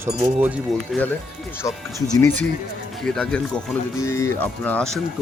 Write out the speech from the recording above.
সর্বভোজী বলতে গেলে সব কিছু জিনিসই খেয়ে থাকেন। কখনো যদি আপনারা আসেন তো।